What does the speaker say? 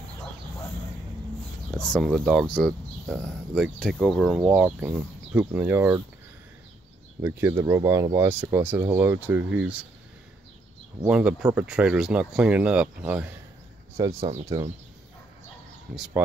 That's some of the dogs that they take over and walk and poop in the yard. The kid that rode by on the bicycle I said hello to, he's one of the perpetrators not cleaning up. I said something to him.